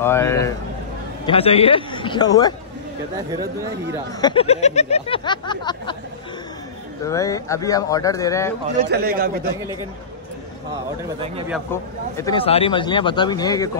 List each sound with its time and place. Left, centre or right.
0.0 s speech: centre
1.2 s speech: left
4.2 s speech: centre
7.1 s speech: centre
8.8 s a man's voice: right
11.7 s speech: centre